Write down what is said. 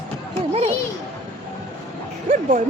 মারো। Good boy.